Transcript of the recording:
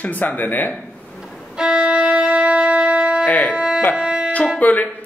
Şimdi sen dene. Evet. Bak çok böyle.